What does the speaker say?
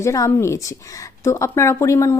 আম নিয়েছি। তো আপনারা পরিমাণ।